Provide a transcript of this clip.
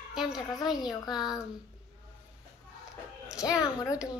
Em thấy có rất là nhiều không? Sẽ là một đôi từng.